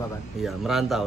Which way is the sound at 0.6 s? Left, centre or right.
Centre.